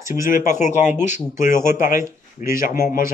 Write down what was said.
Si vous aimez pas trop le gras en bouche, vous pouvez le réparer légèrement. Moi, j'ai